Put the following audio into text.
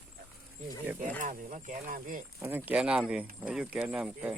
พี่แกะน้ำพี่มาแกะน้ำพี่ มาทั้งแก่น้ำพี่ไปอยู่แก่น้ำใกล้